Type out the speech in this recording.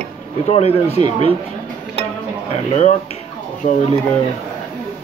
Vi tar en liten sillbit, en lök och så har vi lite.